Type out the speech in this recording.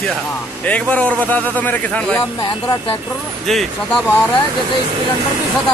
हाँ। एक बार और बता दो तो मेरे किसान भाई। महिंद्रा ट्रैक्टर जी सदाबहार है, जैसे स्प्लेंडर भी सदा।